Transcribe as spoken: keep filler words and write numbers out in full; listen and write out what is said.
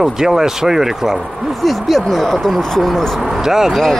Делая свою рекламу. Ну, здесь бедные, потому что у нас. Да, да.